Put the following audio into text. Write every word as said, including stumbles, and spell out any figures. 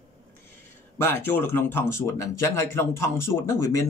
បាទ ចូលទៅក្នុងថង់សួតហ្នឹង។ អញ្ចឹងហើយក្នុងថង់សួតហ្នឹងវាមាន